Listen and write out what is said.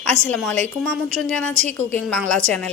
আসসালামু আলাইকুম, আমন্ত্রণ জানাচ্ছি কুকিং বাংলা চ্যানেল।